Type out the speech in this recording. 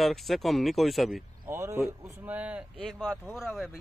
से कम नहीं कोई सा भी। और उसमें एक बात हो रहा है।